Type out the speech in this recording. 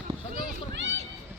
Ще не страхуй.